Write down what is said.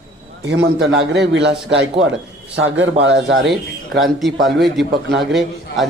Hemant Nagare, Vilas Gaikwad, Sagar बाळाजारे, Kranti Palve, Deepak Nagare Aadi.